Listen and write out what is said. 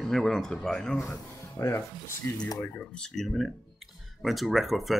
Now we're on to the vinyl. I have, excuse me while I go off the screen a minute. Went to a record fair.